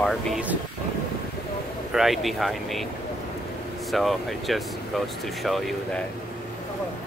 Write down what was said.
Arby's right behind me. So it just goes to show you that.